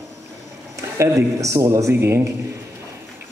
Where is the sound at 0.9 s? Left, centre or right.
Right.